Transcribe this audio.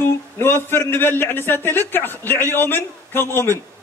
ንወፍር፣ ንበልዕ፣ ንሰቲ ልክዕ ልዕሊኦምን ከምኦምን።